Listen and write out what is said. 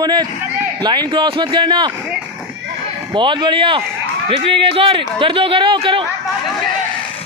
Line cross मत करना। बहुत बढ़िया ऋत्विक, एक और कर दो, करो करो।